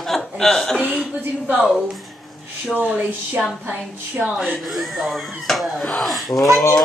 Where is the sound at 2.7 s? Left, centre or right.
Right.